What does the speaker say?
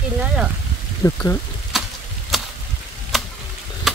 Được cơ.